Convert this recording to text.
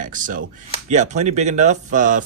So yeah, plenty big enough.